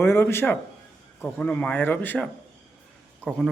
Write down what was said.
বউয়ের অভিশাপ, কখনো মায়ের অভিশাপ, কখনো।